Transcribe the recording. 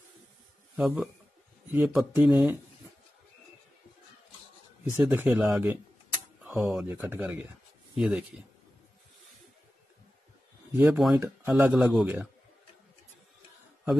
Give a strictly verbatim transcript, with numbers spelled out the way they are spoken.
अब ये पत्ती ने इसे धकेला आगे और ये कट कर गया। ये देखिए, ये पॉइंट अलग अलग हो गया। अब।